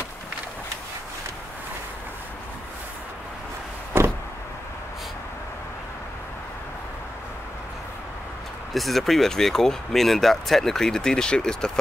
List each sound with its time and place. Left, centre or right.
3.9 s power windows: right
8.7 s speech: centre